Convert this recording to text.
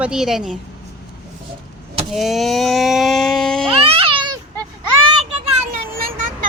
พอดีได้นี่ เอ๊ กระดานนั้นมัน